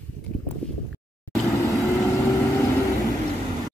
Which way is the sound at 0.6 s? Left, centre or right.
Left.